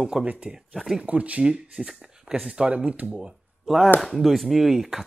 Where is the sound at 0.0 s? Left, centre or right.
Centre.